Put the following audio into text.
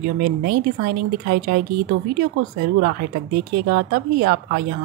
Video में नई designing दिखाई जाएगी, तो वीडियो को ज़रूर आखिर तक देखिएगा, तभी आप यहाँ।